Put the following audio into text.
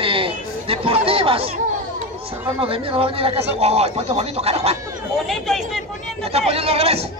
Deportivas. Serrano de mierda va a venir a casa. Oh, ponte bonito, carajo. Bonito, ahí estoy poniendo. Me está poniendo al revés.